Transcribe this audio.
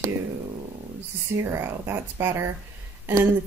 2, 0. That's better. And then the